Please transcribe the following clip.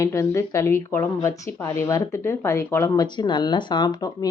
வாங்கிட்டு வந்து கழுவி குழம்பு வச்சு பாதி வறுத்துட்டு பாதி குழம்பு வச்சு நல்லா சாப்பிட்டோம்.